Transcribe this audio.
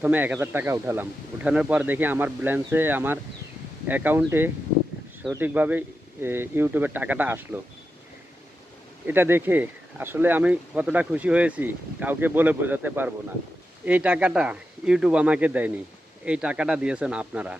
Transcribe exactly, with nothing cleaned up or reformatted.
প্রথমে এক হাজার টাকা উঠালাম। উঠানোর পর দেখি আমার ব্যালেন্সে, আমার অ্যাকাউন্টে সঠিকভাবে ইউটিউবের টাকাটা আসলো। এটা দেখে আসলে আমি কতটা খুশি হয়েছি কাউকে বলে বোঝাতে পারবো না। এই টাকাটা ইউটিউব আমাকে দেয়নি, এই টাকাটা দিয়েছেন আপনারা।